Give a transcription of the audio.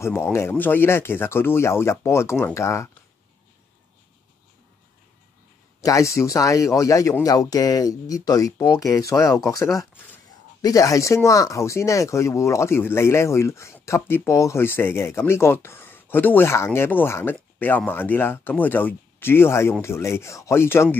去網嘅，咁所以呢，其實佢都有入波嘅功能㗎。介紹晒我而家擁有嘅呢隊波嘅所有角色啦。呢隻係青蛙，頭先呢，佢會攞條脷咧去吸啲波去射嘅。咁呢個佢都會行嘅，不過行得比較慢啲啦。咁佢就主要係用條脷可以將